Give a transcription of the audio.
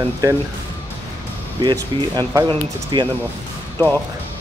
10 bhp and 560 Nm of torque.